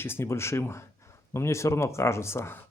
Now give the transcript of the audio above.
С небольшим. Но мне все равно кажется.